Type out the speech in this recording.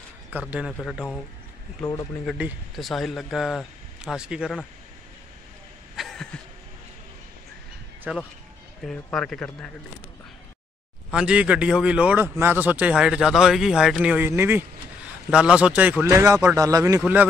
करदे ने फिर डाउनलोड अपनी गड्डी। ते साहिल लग्गा आशिकी करन। चलो फिर भर के करदे हैं गड्डी। हाँ जी गड्डी हो गई लोड। मैं तो सोचा हाइट ज़्यादा होएगी, हाइट नहीं हुई इन्नी भी। डाला सोचा ही खुलेगा पर डाला भी नहीं खुलिया।